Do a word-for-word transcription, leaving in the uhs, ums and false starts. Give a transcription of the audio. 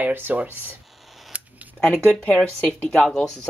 Source. And a good pair of safety goggles is